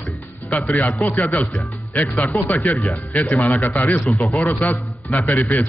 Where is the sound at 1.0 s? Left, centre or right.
Left.